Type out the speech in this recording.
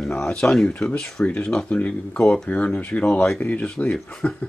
It's on YouTube. It's free. There's nothing. You can go up here, and if you don't like it, you just leave.